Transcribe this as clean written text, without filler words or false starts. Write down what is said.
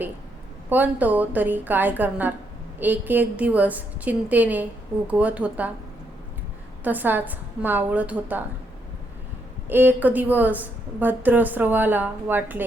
पण तो तरी काय करणार? एकेक दिवस चिंतेने उगवत होता तसाच मावळत होता. एक दिवस भद्रश्रवाला वाटले.